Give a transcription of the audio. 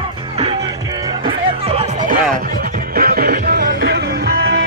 Ah.